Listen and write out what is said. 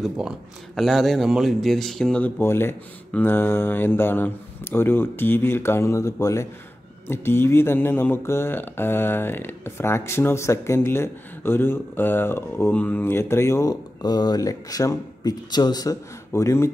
പോകണം. അല്ലാതെ നമ്മൾ ഉദ്ദേശിക്കുന്നത് പോലെ എന്താണ് ഒരു ടിവിയിൽ കാണുന്നത് പോലെ, TV തന്നെ നമുക്ക് ഫ്രാക്ഷൻ ഓഫ് സെക്കൻഡിൽ ഒരു എത്രയോ ലക്ഷം പിക്ചേഴ്സ് ഒരുമിച്ച്.